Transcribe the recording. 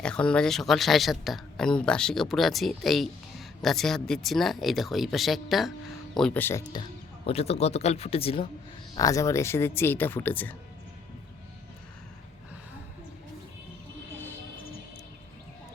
এখন বাজে সকাল 7:30। আমি বাসি কাপড়ে আছি, তাই গাছে হাত দিচ্ছি না। এই দেখো, এই পাশে একটা, ওই পাশে একটা। ওটা তো গতকাল ফুটেছিল, আজ আবার এসে দেখছি এইটা ফুটেছে।